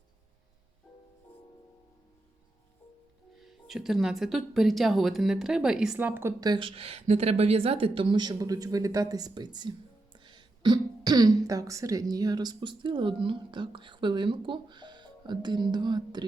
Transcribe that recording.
14. Тут перетягувати не треба і слабко теж не треба в'язати, тому що будуть вилітати спиці. Так, середній я розпустила одну, так, хвилинку. 1, 2, 3.